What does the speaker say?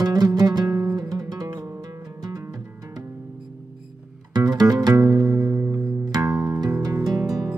(no speech)